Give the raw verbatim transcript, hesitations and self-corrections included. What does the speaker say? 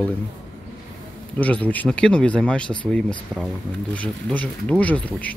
Дуже зручно кинув і займаєшся своїми справами. Дуже, дуже, дуже зручно.